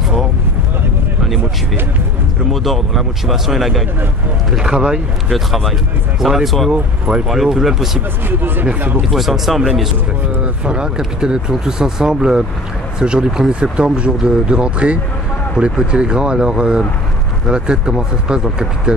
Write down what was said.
Forme, on est motivé. C'est le mot d'ordre, la motivation et la gagne. Et le travail? Le travail. Pour aller plus haut, pour aller plus loin possible. Merci beaucoup. Et tous ensemble, hein, bien sûr. Farah, capitaine de Toulon Tous Ensemble, c'est aujourd'hui 1er septembre, jour de rentrée pour les petits et les grands. Alors, dans la tête, comment ça se passe dans le capitaine?